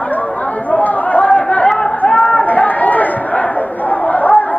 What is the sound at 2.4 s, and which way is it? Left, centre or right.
Chatter, left.